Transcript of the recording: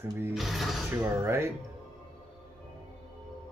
Gonna be to our right.